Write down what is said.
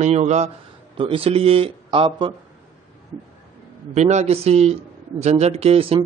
नहीं होगा। तो इसलिए आप बिना किसी झंझट के।